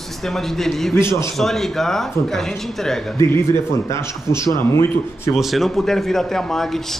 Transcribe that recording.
Sistema de delivery, Isso eu acho só ligar que a gente entrega. Delivery é fantástico, funciona muito. Se você não puder vir até a Maggits,